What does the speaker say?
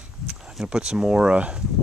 I'm going to put some more